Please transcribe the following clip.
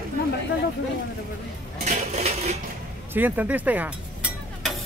¿Sí entendiste, hija?